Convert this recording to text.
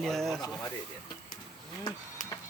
हमारे एरिया।